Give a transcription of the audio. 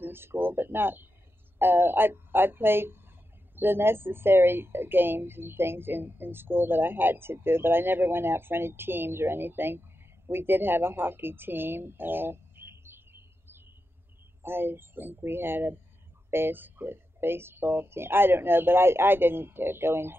In school, but not. I played the necessary games and things in school that I had to do, but I never went out for any teams or anything. We did have a hockey team. I think we had a baseball team. I don't know, but I didn't go into.